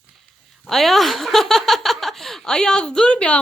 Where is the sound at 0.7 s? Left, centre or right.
Centre.